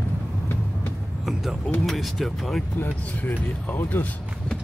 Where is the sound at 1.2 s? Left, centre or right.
Centre.